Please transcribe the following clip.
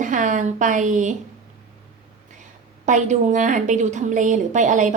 ทางไปดูงานไปดูทำเลหรือไปอะไร